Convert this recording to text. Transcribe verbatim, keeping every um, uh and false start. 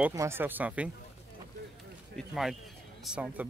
Bought myself something. It might sound a